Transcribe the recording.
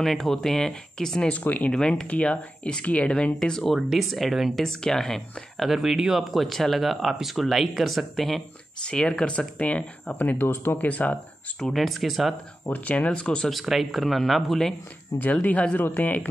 होते हैं, किसने इसको इन्वेंट किया, इसकी एडवांटेज और डिसएडवांटेज क्या हैं। अगर वीडियो आपको अच्छा लगा आप इसको लाइक कर सकते हैं, शेयर कर सकते हैं अपने दोस्तों के साथ, स्टूडेंट्स के साथ, और चैनल्स को सब्सक्राइब करना ना भूलें। जल्दी हाजिर होते हैं एक।